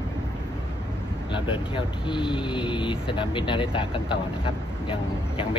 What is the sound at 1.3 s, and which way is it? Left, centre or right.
Speech, centre.